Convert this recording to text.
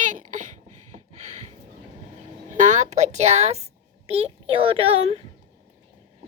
Ne yapacağız? Bilmiyorum.